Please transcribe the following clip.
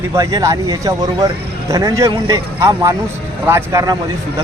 पाहिजे आणि याच्याबरोबर धनंजय मुंडे हा माणूस राजकारणामध्ये सुद्धा.